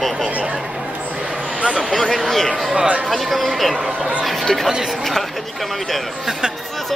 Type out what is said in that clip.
なんかこの辺にカニカマみたいなのが。マジですか？カニカマみたいな。普通。